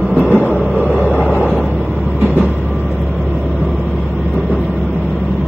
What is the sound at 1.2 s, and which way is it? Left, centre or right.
Vehicle, centre.